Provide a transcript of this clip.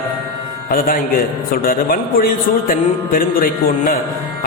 அதை தான் இங்கு சொல்றாரு. வன்பொழில் சூழ் தென் பெருந்துறைக்கோன்னா.